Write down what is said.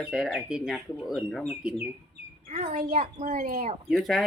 ใส่ไอ้ที่ยักษ์คือบ่เอิ้นเรามากินนี่ เอาเยอะมือแล้ว อยู่ไส